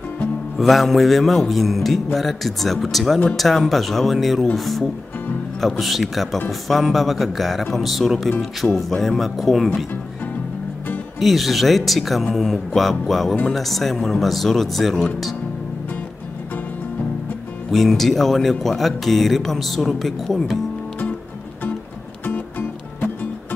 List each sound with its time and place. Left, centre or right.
0.6 s speech: centre
11.1 s speech: centre
17.6 s speech: centre
22.2 s music: left